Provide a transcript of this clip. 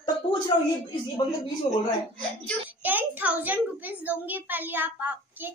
तो पूछ रहा हूँ, ये बंदर बीच में बोल रहा है। जो 10,000 रुपीज दूंगी पहले आप आपके।